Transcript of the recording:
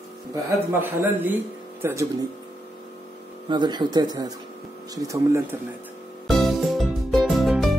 بعد المرحلة اللي تعجبني، هذا الحوتات هذو شريتهم من الإنترنت.